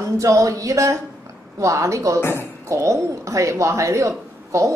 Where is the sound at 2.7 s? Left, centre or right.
Right.